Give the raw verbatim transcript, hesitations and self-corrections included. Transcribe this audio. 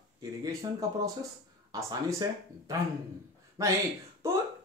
Irrigation का process आसानी से डन। नहीं तो।